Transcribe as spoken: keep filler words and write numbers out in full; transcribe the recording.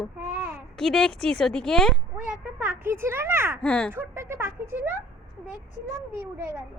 হ্যাঁ। কি দেখছিস ওদিকে? ওই একটা পাখি ছিল না? হ্যাঁ। ছোট্ট একটা পাখি ছিল, দেখছিলাম, দিয়ে উড়ে গেল।